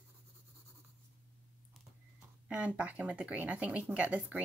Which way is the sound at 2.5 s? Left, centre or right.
Centre.